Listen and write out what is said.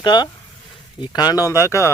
ఈ కాండం దాకా.